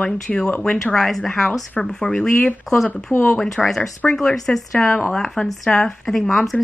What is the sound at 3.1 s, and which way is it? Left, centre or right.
Speech, left.